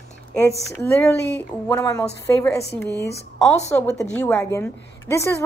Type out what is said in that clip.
It's literally one of my most favorite SUVs. Also with the G-Wagon. This is